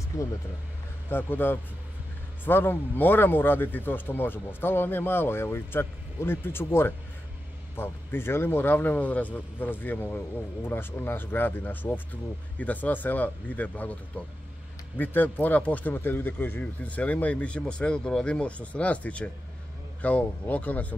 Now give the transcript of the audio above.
Kilometara. Tako da, stvarno moramo uraditi to što možemo. Ostalo nam je malo, evo i čak oni priču gore. Pa mi želimo ravnomerno da razvijamo naš grad i našu opštinu i da sva sela vide blagodet toga. Mi mora poštujemo te ljude koji žive u tim selima i mi ćemo sve da uradimo što se nas tiče kao lokalne samouprave.